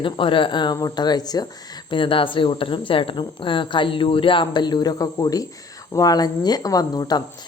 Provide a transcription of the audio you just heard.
ഓരോ മുട്ട കഴിച്ച്. പിന്നെ ദാ ശ്രീകുട്ടനും ചേട്ടനും കല്ലൂര് ആമ്പല്ലൂരൊക്കെ കൂടി വളഞ്ഞ് വന്നു കേട്ടോ.